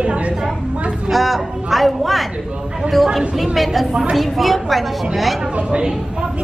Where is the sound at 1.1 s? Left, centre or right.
Centre.